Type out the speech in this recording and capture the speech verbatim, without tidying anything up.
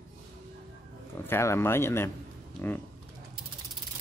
Còn khá là mới nha anh em. Ừ.